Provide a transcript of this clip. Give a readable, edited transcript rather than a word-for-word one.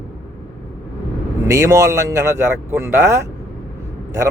నియమోల్లంఘన జరగకుండా.